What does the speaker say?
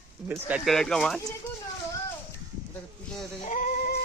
বেশ টাটকা টাটকা মাছ।